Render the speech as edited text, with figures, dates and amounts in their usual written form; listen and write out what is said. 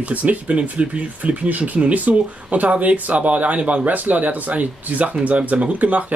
Jetzt nicht. Ich bin im philippinischen Kino nicht so unterwegs, aber der eine war ein Wrestler, der hat das eigentlich die Sachen sehr, sehr mal gut gemacht.